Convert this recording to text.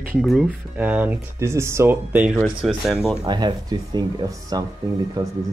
Groove, and this is so dangerous to assemble. I have to think of something because this